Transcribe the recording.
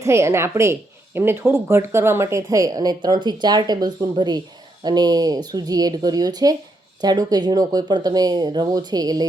થઈ અને આપણે એમને થોડુંક ઘટ કરવા માટે થઈ અને 3થી 4 ટેબલ સ્પૂન ભરી અને સૂજી એડ કર્યો છે. જાડો કે ઝીણો કોઈ પણ તમે રવો છે એ લઈ.